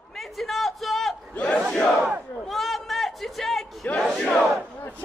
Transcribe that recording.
Metin Altıok yaşıyor. Muammer Çiçek yaşıyor.